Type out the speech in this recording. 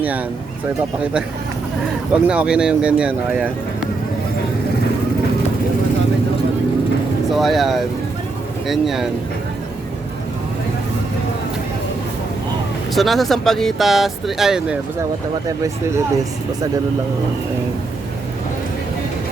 Yan. So ipapakita. Wag na, okay na yung ganyan. O, ayan. So ayan. Ganyan. So nasa Sampaguita Street, ay hindi, basta whatever street it is. Basta ganun lang. Ayan.